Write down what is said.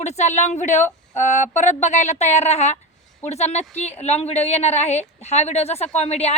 पुढचा long video परत बघायला तयार राहा. पुढचा नक्की लॉंग व्हिडिओ येणार आहे. हा व्हिडिओ जसा कॉमेडी.